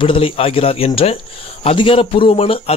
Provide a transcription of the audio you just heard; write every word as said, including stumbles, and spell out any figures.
விடுதலை ஆகிறார் என்ற அதிகாரப்பூர்வமான.